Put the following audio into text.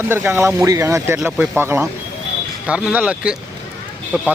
திறந்துருக்காங்களா மூடிருக்காங்க தெரில, போய் பார்க்கலாம். திறந்துருந்தா லக்கு, போய்.